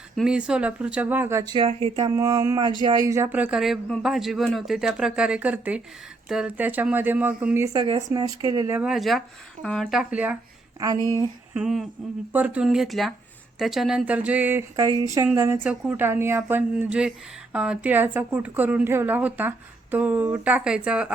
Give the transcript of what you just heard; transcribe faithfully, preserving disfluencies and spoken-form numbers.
मी सोलापूरच्या भागाची आहे, त्यामुळं माझी आई ज्या प्रकारे भाजी बनवते त्या प्रकारे करते. तर त्याच्यामध्ये मग मी सगळ्या स्मॅश केलेल्या भाज्या टाकल्या आणि परतून घेतल्या. त्याच्यानंतर जे काही शेंगदाण्याचं कूट आणि आपण जे तिळाचा कूट करून ठेवला होता तो टाकायचा.